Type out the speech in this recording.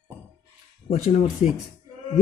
Question number 6.